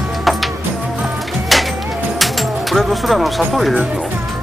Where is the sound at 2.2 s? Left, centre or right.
Centre.